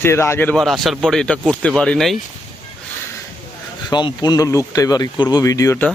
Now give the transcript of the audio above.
এর আগের বার আসার পরে এটা করতে পারি নাই, সম্পূর্ণ লুকটা এবার করবো ভিডিওটা।